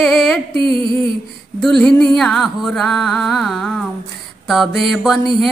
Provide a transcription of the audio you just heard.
बेटी दुल्हनिया हो राम, तबे बनिहे।